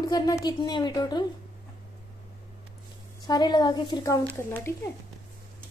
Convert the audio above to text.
करना कितने अभी टोटल, सारे लगा के फिर काउंट करना, ठीक है।